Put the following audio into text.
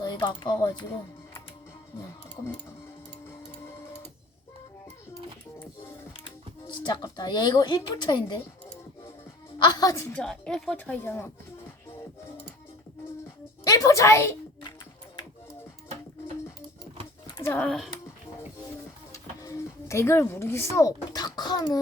이거 아까워가지고 그냥 할 겁니다. 진짜 아깝다. 얘 이거 1% 차인데? 아, 진짜 1% 차이잖아. 1% 차이! 자, 덱을 모르겠어. 타카는.